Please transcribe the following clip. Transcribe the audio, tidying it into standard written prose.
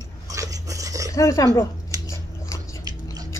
Thang chambro.